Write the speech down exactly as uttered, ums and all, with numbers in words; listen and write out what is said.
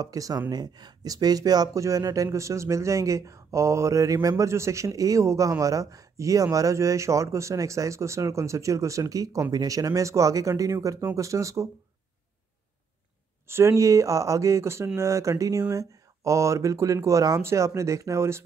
आपके सामने है। इस पेज पे आपको जो है ना टेन क्वेश्चंस मिल जाएंगे। और रिमेंबर, जो सेक्शन ए होगा हमारा, ये हमारा जो है short question, exercise question और कॉन्सेप्चुअल क्वेश्चन की कॉम्बिनेशन है। मैं इसको आगे कंटिन्यू करता हूँ क्वेश्चंस को। स्टूडेंट, ये आगे क्वेश्चन कंटिन्यू है और बिल्कुल इनको आराम से आपने देखना है और इस।